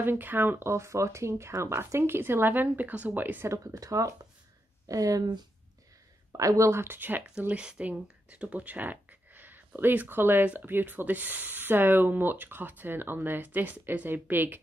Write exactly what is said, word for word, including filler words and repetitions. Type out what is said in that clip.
eleven count or fourteen count, but I think it's eleven because of what it said up at the top. Um, but I will have to check the listing to double check. But these colours are beautiful. There's so much cotton on this. This is a big